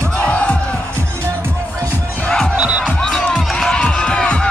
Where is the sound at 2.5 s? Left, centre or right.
Centre.